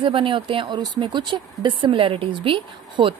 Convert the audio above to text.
बने होते हैं और उसमें कुछ डिसिमिलैरिटीज भी होती।